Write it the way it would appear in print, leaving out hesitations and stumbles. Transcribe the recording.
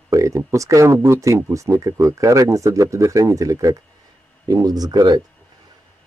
По этим. Пускай он будет импульсный какой. Какая разница для предохранителя, как ему сгорать.